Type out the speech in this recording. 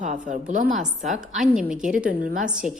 Kuaför bulamazsak annemi geri dönülmez şekilde.